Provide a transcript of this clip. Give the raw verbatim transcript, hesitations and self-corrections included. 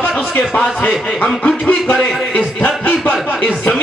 उसके पास है। हम कुछ भी करें इस धरती पर, इस जमीन।